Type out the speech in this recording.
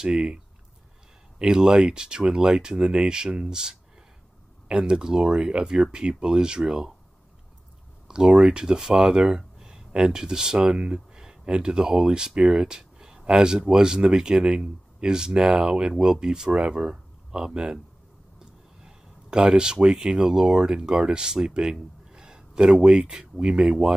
Sea, a light to enlighten the nations, and the glory of your people Israel. Glory to the Father, and to the Son, and to the Holy Spirit, as it was in the beginning, is now, and will be forever. Amen. Guide us waking, O Lord, and guard us sleeping, that awake we may watch.